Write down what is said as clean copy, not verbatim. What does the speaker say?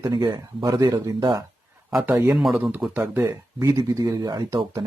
ಆತನಿಗೆ ಬರದೇ ಇರೋದ್ರಿಂದ ಆತ ಏನ್ ಮಾಡೋದು ಅಂತ ಗೊತ್ತಾಗದೆ ಬೀದಿ ಬೀದಿಯಲ್ಲಿ ಅಳಿತಾ ಹೋಗ್ತಾನೆ.